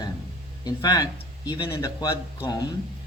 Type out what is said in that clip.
In fact, even in the Quadcom,